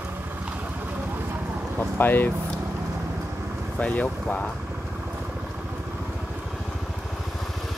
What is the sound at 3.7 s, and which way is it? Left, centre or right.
Speech, left.